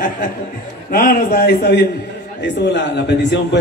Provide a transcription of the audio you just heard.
No, no, ahí está bien. Ahí estuvo la petición, pues.